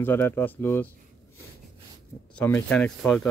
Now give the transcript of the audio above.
So that was loose. Some mechanics told